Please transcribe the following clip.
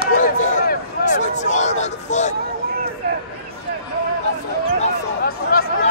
Switch your arm on the foot. Wrestle, wrestle.